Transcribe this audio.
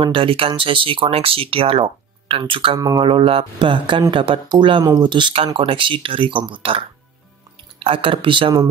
Mengendalikan sesi koneksi dialog dan juga mengelola, bahkan dapat pula memutuskan koneksi dari komputer. Agar bisa.